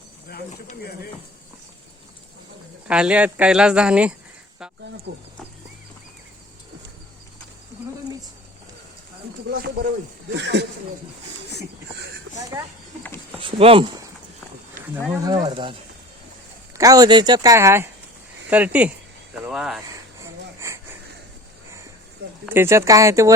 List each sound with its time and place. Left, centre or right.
0.3 s speech: left
2.8 s speech: centre
5.1 s speech: right
9.6 s speech: right
13.4 s speech: right
16.7 s speech: centre
20.2 s wheeze: centre
22.4 s speech: centre